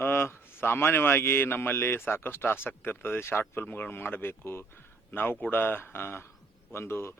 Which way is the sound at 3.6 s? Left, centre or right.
Left.